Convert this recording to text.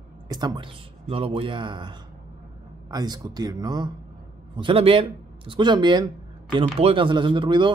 Están buenos, no lo voy a discutir, ¿no? Funcionan bien, se escuchan bien, tienen un poco de cancelación de ruido.